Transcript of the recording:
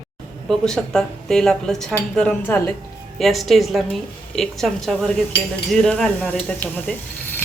बघू शकता, तेल आपलं छान गरम झालं. या स्टेजला मी एक चमचाभर घेतलेलं जिरं घालणार आहे त्याच्यामध्ये.